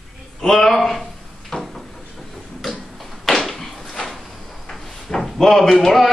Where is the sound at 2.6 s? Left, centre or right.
Centre.